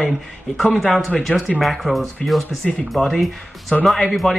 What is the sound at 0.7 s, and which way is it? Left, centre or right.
Speech, centre.